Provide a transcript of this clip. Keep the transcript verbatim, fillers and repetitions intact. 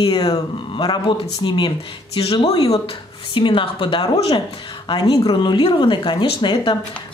Работать с ними тяжело. И вот в семенах подороже они гранулированы, конечно, это